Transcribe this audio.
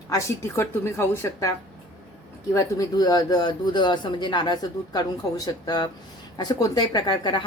अशी तिखट तुम्ही खाऊ शकता किंवा तुम्ही दूध असं म्हणजे नारळाचं दूध काढून खाऊ शकता. असं कोणताही प्रकार करा.